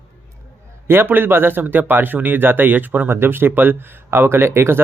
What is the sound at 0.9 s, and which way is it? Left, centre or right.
Speech, right.